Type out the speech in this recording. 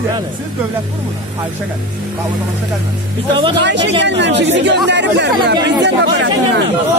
Siz dövlət qurumuna xahişə gəlmisiniz. Dava-dalaşa gəlməmisiniz. Biz dava Xahişə gəlməmişik, bizi göndəriblər bura, prezident aparatından.